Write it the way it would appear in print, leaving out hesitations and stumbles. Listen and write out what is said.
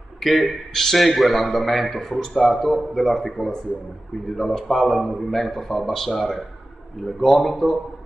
Che segue l'andamento frustato dell'articolazione, quindi dalla spalla il movimento fa abbassare il gomito,